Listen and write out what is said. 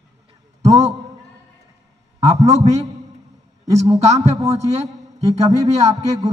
तो आप लोग भी इस मुकाम पे पहुंचिए कि कभी भी आपके गुरु।